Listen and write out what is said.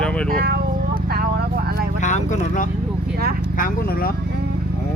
ยังไม่รู้ เตาเตาแล้วก็อะไรวะ ข้ามถนนเหรอ นะ ข้ามถนนเหรอ อืม โอ้